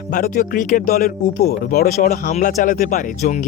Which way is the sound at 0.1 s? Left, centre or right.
Left.